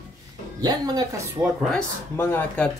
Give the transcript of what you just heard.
Yan mga kaswatras, mga.